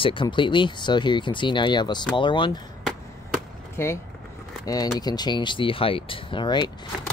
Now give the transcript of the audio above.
It completely. So here you can see now you have a smaller one. Okay, and you can change the height. All right.